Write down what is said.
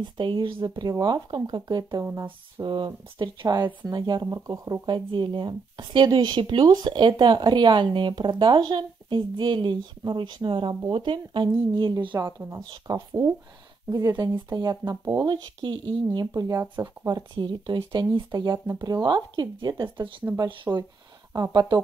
Стоишь за прилавком, как это у нас встречается на ярмарках рукоделия. Следующий плюс – это реальные продажи изделий ручной работы. Они не лежат у нас в шкафу, где-то они стоят на полочке и не пылятся в квартире. То есть они стоят на прилавке, где достаточно большой поток.